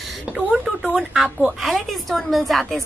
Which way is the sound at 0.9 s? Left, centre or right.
Centre.